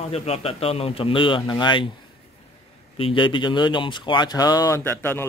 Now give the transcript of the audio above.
រៀបរាប់តទៅនឹងជំនឿហ្នឹងឯងពីនិយាយពីជំនឿខ្ញុំស្គាល់ច្រើនតទៅនឹង។